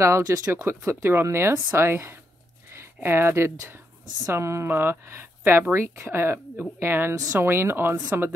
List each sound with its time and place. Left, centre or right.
0.0 s speech: right